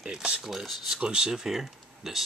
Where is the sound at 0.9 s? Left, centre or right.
Centre.